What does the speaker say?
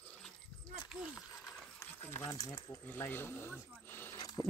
ต้องหว่านแหปกนี่ไล่ลง